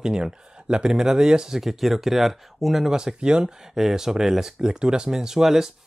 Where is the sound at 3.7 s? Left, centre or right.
Centre.